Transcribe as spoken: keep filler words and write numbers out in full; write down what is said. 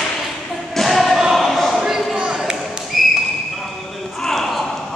Three one.